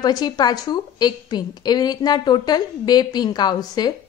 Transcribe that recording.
પછી પાછું એક પિંક, એવી રીતના ટોટલ બે પિંક આવશે.